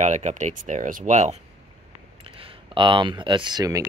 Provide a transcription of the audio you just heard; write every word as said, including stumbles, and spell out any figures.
Updates there as well. Um, assuming.